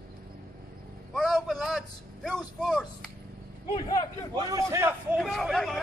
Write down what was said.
We're open, lads. Who's first? I was here first.